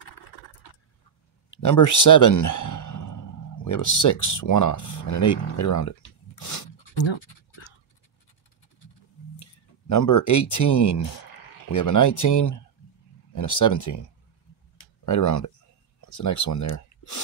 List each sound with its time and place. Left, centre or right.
1.5 s speech: left
6.4 s a sound: left
6.9 s scratch: left
9.4 s speech: left
15.0 s speech: left